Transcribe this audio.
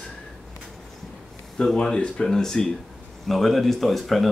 Third one is pregnancy. Now whether this dog is pregnant.